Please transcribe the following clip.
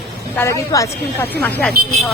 তার আগে একটু আইসক্রিম খাচ্ছি, মাসি আইসক্রিম খাওয়া।